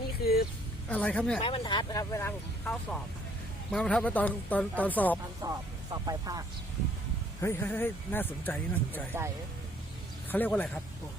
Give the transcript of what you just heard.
นี่คือ อะไรครับเนี่ย ไม้บรรทัดนะครับ เวลาผมเข้าสอบ มาบรรทัดมาตอนสอบ ตอนสอบสอบไปลายภาค เฮ้ยเฮ้ยเฮ้ยน่าสนใจน่าสนใจ ใจ เขาเรียกว่าอะไรครับ